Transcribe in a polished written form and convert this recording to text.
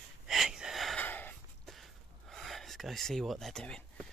Let's go see what they're doing.